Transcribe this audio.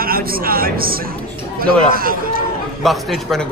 Abs, abs. No, wala. Backstage pa.